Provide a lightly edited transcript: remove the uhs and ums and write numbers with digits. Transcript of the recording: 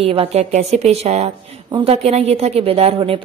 ये वाकया कैसे पेश आया। उनका कहना यह था कि बेदार होने।